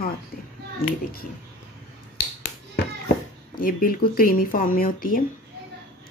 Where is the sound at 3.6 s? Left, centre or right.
Left.